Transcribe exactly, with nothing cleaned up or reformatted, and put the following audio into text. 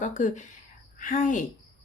ก็คือ ให้